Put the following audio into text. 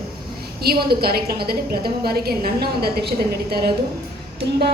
ಈ ಒಂದು ಕಾರ್ಯಕ್ರಮದಲ್ಲಿ ಪ್ರಥಮ ಬಾರಿಗೆ ನನ್ನ ಒಂದು ಅಧ್ಯಕ್ಷತೆ ನಡೀತಾ ಇರೋದು ತುಂಬ.